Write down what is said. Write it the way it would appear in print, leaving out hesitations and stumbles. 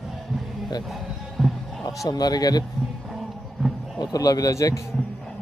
Evet. Akşamları gelip oturulabilecek.